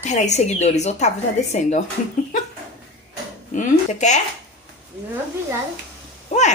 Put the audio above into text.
Peraí, seguidores, o Otávio tá descendo, ó. Você quer? Não, obrigada. Ué,